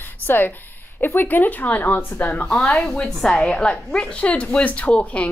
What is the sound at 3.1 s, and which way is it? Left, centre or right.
Speech, centre.